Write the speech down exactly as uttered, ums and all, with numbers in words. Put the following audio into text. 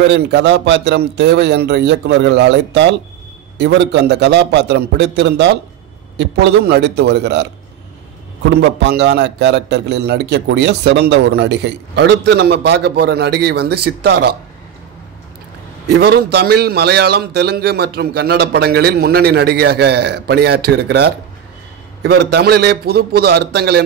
இவரின் கதாபாத்திரம் தேவை என்று இயக்குநர்கள் அழைத்தால் இவருக்கு அந்த கதாபாத்திரம் பிடித்திருந்தால் இப்பொழுதும் நடித்து வருகிறார். குடும்ப பாங்கான கேரக்டர்களில் நடிக்கக்கூடிய சிறந்த ஒரு நடிகை. அடுத்து நம்ம பார்க்க போகிற நடிகை வந்து சித்தாரா. இவரும் தமிழ், மலையாளம், தெலுங்கு மற்றும் கன்னட படங்களில் முன்னணி நடிகையாக பணியாற்றி இருக்கிறார். இவர் தமிழிலே புது புது அர்த்தங்கள்.